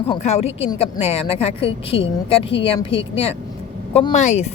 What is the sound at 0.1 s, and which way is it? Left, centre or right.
A woman's voice, left.